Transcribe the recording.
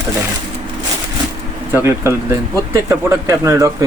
দেখেন চকলেট কালারটা দেখেন, প্রত্যেকটা প্রোডাক্টে আপনার ডক্টর।